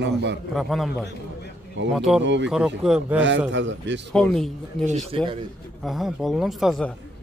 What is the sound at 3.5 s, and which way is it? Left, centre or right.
Speech, right.